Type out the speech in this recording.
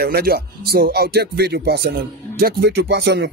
Unajua, so I'll take vitu personal, take vitu personal.